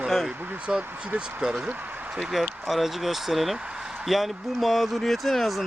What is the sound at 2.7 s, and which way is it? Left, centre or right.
Speech, centre.